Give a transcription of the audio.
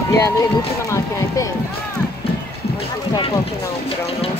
Yeah, lui è l'ultima macchina, I think. Non ci sta qualcun altro, non.